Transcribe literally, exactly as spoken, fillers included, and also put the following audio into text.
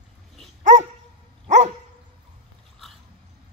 (no speech)